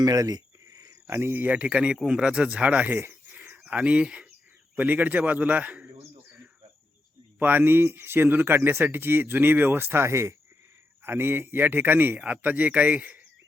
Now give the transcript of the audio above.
मिळाली आणि या ठिकाणी एक उंबराचं झाड आहे आणि पलीकडच्या बाजूला पाणी शेंदून काढण्यासाठीची जुनी व्यवस्था आहे. आणि या ठिकाणी आत्ता जे काही.